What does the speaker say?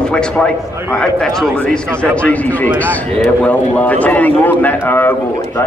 Flex plate. I hope that's all it is, because that's easy fix. Yeah, well, if it's anything more than that, oh boy.